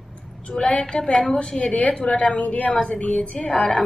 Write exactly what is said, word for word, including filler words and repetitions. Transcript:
চুলায় একটা প্যান বসিয়ে দিয়ে চুলাটা মিডিয়াম আঁচে দিয়েছি। আর।